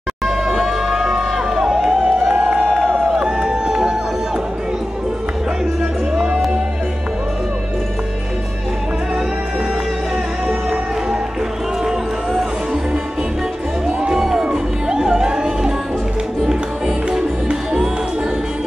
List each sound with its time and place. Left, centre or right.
0.5 s music: centre
3.1 s music: centre
6.1 s music: right
14.2 s music: centre